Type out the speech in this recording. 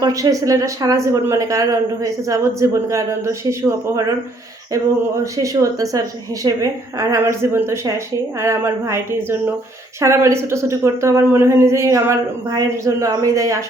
সেই ছেলেটা সারা জীবন মানে কারাদণ্ড হয়েছে, যাবজ্জীবন কারাদণ্ড, শিশু অপহরণ এবং শিশু অত্যাচার হিসেবে। আর আমার জীবন তো শেষই। আর আমার ভাইটির জন্য সারা বাড়ি ছোটাছুটি করতে আমার মনে হয়নি যে আমার ভাইয়ের জন্য আমি যাই।